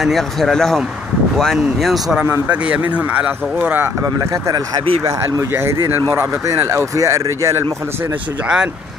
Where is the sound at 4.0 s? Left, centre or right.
Right.